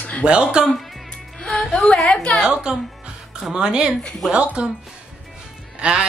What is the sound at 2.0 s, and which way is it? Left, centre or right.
Speech, left.